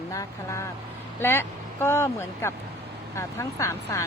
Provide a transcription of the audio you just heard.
นาคราช และก็เหมือนกับ ทั้งสามศาล